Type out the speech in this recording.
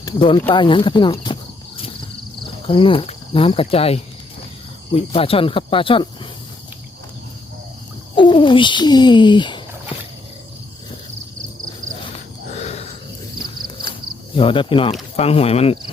โดนปลาหยังครับพี่น้อง ข้างหน้าน้ำกระจาย อุ้ยปลาช่อนครับปลาช่อน อุ้ย เดี๋ยวเด้อพี่น้องฟังหวยมัน